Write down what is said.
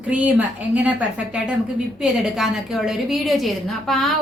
Cream എങ്ങനെ perfect ആയിട്ട് നമുക്ക് വിപ്പ് ചെയ്തെടുക്കാന്നൊക്കെ ഉള്ള ഒരു വീഡിയോ ചെയ്തിരുന്നു. അപ്പോൾ ആ